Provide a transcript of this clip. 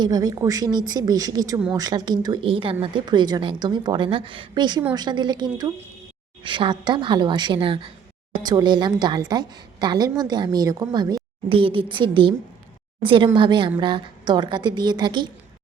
এইভাবেই কষিয়ে নিচ্ছি। বেশি কিছু মশলার কিন্তু এই রান্নাতে প্রয়োজন একদমই পড়ে না। বেশি মশলা দিলে কিন্তু স্বাদটা ভালো আসে না। চলে এলাম ডালটায়। ডালের মধ্যে আমি এরকমভাবে দিয়ে দিচ্ছি ডিম, যেরমভাবে আমরা তরকাতে দিয়ে থাকি।